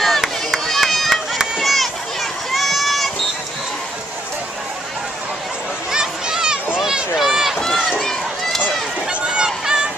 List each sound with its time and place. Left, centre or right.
0.0 s run: centre
5.9 s children playing: centre
6.8 s run: centre
9.2 s a sound: centre